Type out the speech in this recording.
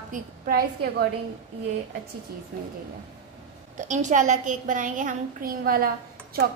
आपकी प्राइस के अकॉर्डिंग ये अच्छी चीज़ मिल गई है। तो इंशाल्लाह केक बनाएंगे हम क्रीम वाला।